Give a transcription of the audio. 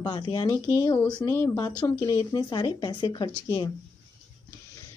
Bath, यानी कि उसने बाथरूम के लिए इतने सारे पैसे खर्च किए।